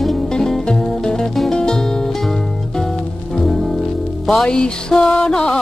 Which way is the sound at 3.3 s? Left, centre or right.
Centre.